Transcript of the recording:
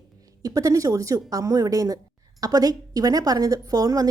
ഇപ്പം തന്നെ ചോദിച്ചു അമ്മു എവിടെയെന്ന്. അപ്പോൾ ദേ ഇവനെ പറഞ്ഞത് ഫോൺ വന്ന്.